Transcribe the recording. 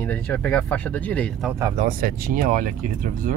A gente vai pegar a faixa da direita, tá, Otávio? Dá uma setinha, olha aqui o retrovisor.